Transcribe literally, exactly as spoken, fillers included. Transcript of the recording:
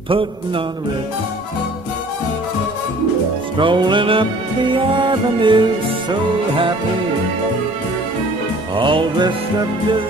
Putting on the Ritz. Strolling up the Avenue, so happy. All dressed up just.